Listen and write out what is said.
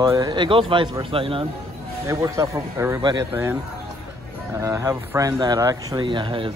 It goes vice versa, you know. It works out for everybody at the end. I have a friend that actually has